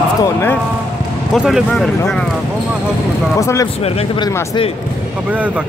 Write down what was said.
Αυτό, ναι. Πώς το βλέπεις το σημερινό; Ακόμα, θα δούμε τώρα. Πώς το βλέπεις το σημερινό, έχετε προετοιμαστεί; Τα παιδιά δεν τα